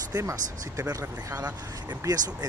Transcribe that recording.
Temas, si te ves reflejada, empiezo el